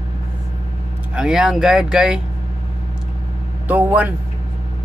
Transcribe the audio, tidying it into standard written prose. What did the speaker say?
Ang iyang guide kay 2-1.